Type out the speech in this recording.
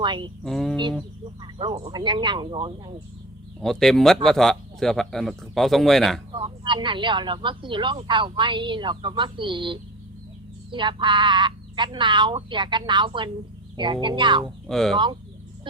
วย อืม ที่อยู่ข้างโลกมันยังอยู่ยัง โอ้เต็มหมดว่าเถอะเสื้อผ้ากระเป๋าสองหน่วยน่ะ สองอันนั่นแล้วเรามาซื้อรองเท้าใหม่เราก็มาซื้อเสื้อผ้ากันหนาวเสื้อกันหนาวเพิ่นเสื้อกันยาว เออ สอง